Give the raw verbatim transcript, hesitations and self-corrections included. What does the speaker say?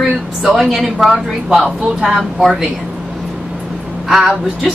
Group, sewing and embroidery while full-time RVing. I was just